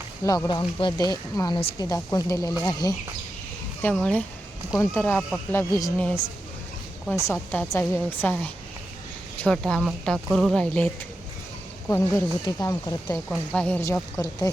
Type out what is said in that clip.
लॉकडाऊनमध्ये माणुसकी दाखवून दिलेली आहे. त्यामुळे कोणतर आपापला बिझनेस, कोण स्वतःचा व्यवसाय छोटा मोठा करू राहिलेत, कोण घरगुती काम करतं आहे, कोण बाहेर जॉब करतं आहे.